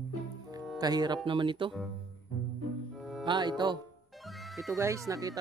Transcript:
Kahirap naman ito. Ah, ito. Ito guys, nakita.